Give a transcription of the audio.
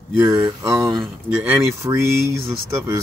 Your antifreeze and stuff is.